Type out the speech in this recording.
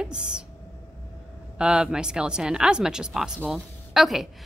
Of my skeleton as much as possible. Okay.